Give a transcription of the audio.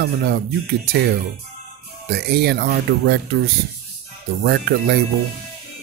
Coming up, you could tell the A&R directors, the record label.